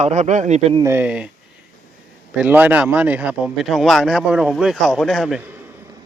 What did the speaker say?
นะครับอันนี้เป็นรอยน้ำมานี่ครับผมเป็นช่องว่างนะครับผมลุยเข่าคนนะครับนี่